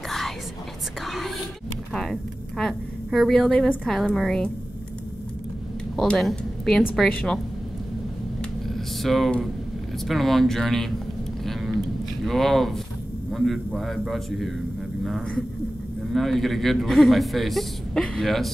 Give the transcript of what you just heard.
Guys, it's Kai. Kai. Her real name is Kyla Marie. Holden, be inspirational. So, it's been a long journey, and you all have wondered why I brought you here, have you not? And now you get a good look at my face, yes?